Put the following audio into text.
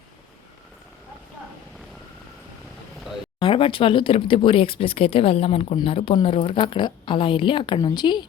ఆడపడుచు వాళ్ళు తిరుపతి పూరి ఎక్స్ప్రెస్కి అయితే వెళ్దాం అనుకుంటున్నారు. పొన్నూరు వరకు అక్కడ అలా వెళ్ళి అక్కడ నుంచి